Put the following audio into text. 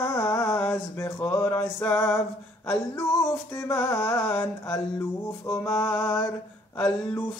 בכור עשיו, אלוף תימן, אלוף עומר, אלוף.